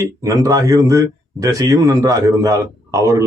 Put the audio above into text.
நன்றாக இருந்து தசையும் நன்றாக இருந்தால் அவர்கள்.